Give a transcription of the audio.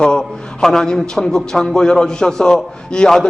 하나님 천국 창고 열어주셔서 이 아들.